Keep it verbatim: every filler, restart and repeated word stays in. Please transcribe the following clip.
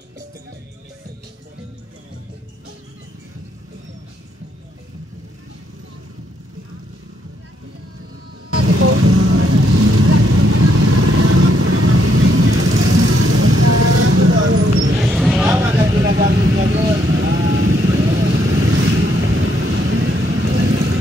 Tama na ginagamit niya doon.